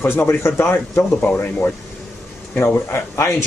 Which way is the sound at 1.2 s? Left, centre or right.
Left.